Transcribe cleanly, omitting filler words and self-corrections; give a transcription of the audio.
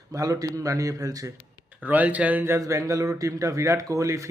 ভালো টিম বানিয়ে ফেলছে। রয়্যাল চ্যালেঞ্জার্স বেঙ্গালুরু টিমটা বিরাট কোহলি,